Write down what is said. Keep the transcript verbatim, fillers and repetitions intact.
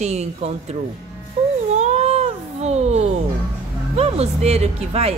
Encontrou um ovo. Vamos ver o que vai.